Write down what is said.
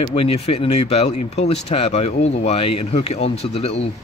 When you're fitting a new belt, you can pull this tab out all the way and hook it onto the little